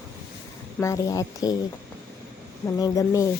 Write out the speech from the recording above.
મારી હાથે મને ગમે.